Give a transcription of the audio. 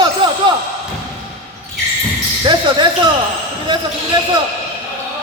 좋아, 좋아. 됐어, 됐어. 수비 됐어, 수비 됐어.